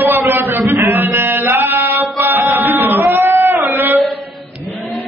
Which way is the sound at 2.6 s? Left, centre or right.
Right.